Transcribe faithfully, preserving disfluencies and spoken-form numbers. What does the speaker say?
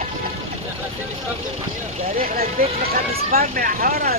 צריך להדביק לך מספר מאחורה.